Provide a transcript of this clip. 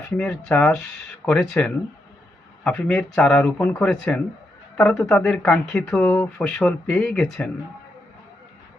আফিমের চাষ করেছেন, আফিমের চারা রোপণ করেছেন, তারা তো তাদের কাঙ্ক্ষিত ফসল পেয়ে গেছেন।